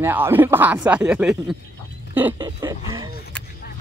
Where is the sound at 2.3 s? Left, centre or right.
Centre.